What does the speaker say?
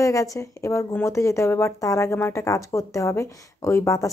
হয়ে গেছে, এবার ঘুমোতে যেতে হবে, বাট তার আগে আমার একটা কাজ করতে হবে। ওই বাতাস।